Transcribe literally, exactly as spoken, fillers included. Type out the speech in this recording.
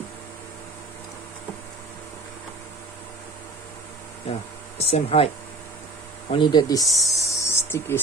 Yeah, same height, only that this stick is.